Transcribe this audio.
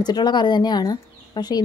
വെച്ചിട്ടുള്ള കറി തന്നെയാണ്. പക്ഷേ.